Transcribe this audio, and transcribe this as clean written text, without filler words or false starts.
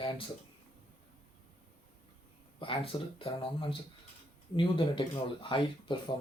Answer തരണമെന്ന് മനസ്സിൽ new തന്നെ technology, high performance.